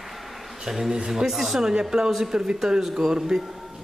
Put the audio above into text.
C'è l'ennesimo Questi sono gli applausi per Vittorio Sgorbi.